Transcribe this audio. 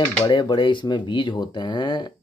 बड़े बड़े इसमें बीज होते हैं।